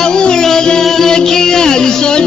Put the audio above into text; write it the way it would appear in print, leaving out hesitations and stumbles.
အိၣ်လိာ်သးခံဂၤကစီ